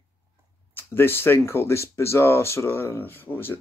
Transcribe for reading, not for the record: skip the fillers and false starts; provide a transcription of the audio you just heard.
This thing called this bizarre sort of, what was it?